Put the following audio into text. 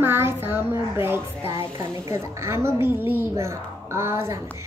My summer break start coming because I'm going to be leaving all summer.